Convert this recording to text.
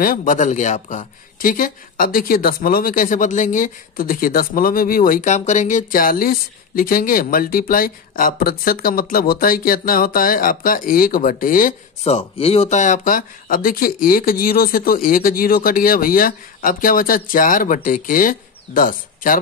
में बदल गया आपका। ठीक है, अब देखिए दशमलव में कैसे बदलेंगे, तो देखिए दशमलव में भी वही काम करेंगे, 40 लिखेंगे मल्टीप्लाई, आप प्रतिशत का मतलब होता है कितना होता है आपका 1/100, यही होता है आपका। अब देखिए एक जीरो से तो एक जीरो कट गया भैया, अब क्या बचा 4/10, 4।